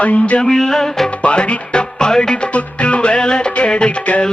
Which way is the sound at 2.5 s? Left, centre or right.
Left.